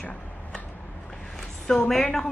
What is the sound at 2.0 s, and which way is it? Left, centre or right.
Speech, centre.